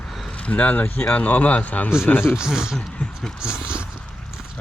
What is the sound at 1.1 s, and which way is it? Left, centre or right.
Speech, left.